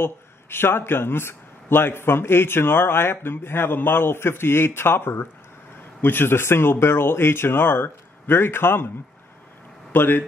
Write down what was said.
Shotguns, like from H&R. I happen to have a Model 58 Topper, which is a single barrel H&R, very common, but it